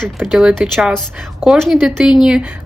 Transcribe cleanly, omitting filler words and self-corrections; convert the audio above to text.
Приділити час кожній дитині.